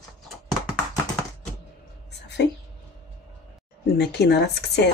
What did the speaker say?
صافي الماكينة راه سكتات.